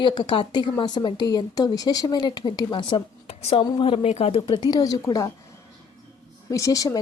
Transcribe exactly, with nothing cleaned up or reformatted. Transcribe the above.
ఈ యొక్క కార్తీక మాసం అంటే ఎంతో విశేషమైనటువంటి మాసం. సోమవారమే కాదు, ప్రతిరోజు కూడా విశేషమైన.